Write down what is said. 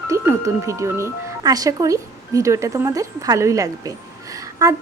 একটি নতুন ভিডিও নিয়ে। আশা করি ভিডিওটা তোমাদের ভালোই লাগবে। আর।